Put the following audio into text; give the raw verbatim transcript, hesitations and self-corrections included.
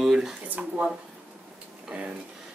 Get some guap. And.